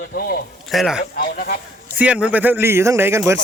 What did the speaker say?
ใช่ล่ะ เอานะครับ เซียนมันไปทั้งลี่อยู่ทั้งไหนกันเบิด